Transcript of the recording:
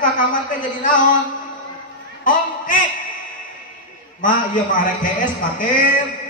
Ka kamar teh jadi naon? Ongkek. Ma ieu mah arek hees make.